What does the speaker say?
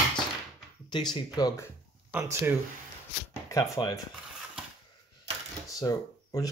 DC plug onto Cat5. So we're just